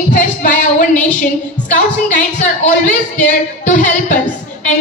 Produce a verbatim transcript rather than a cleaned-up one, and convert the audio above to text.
Faced by our nation, Scouts and Guides are always there to help us. And